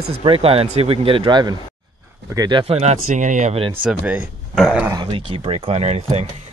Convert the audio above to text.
This brake line and see if we can get it driving. Okay, definitely not seeing any evidence of a leaky brake line or anything.